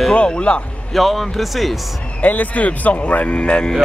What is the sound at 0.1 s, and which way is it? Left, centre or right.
Speech, left.